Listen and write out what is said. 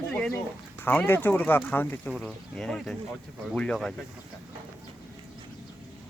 얘네. 가운데 쪽으로 가, 가운데 쪽으로. 얘네들 몰려가지고.